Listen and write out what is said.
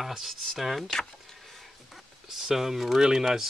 Stand, some really nice